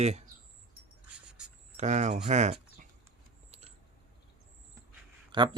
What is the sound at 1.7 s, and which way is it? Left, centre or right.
Speech, right.